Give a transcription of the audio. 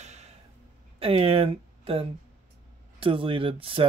And then deleted said